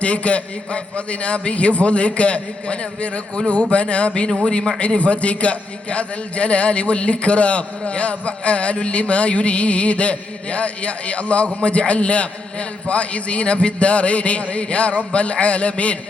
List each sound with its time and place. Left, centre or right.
0.0 s a man's voice: left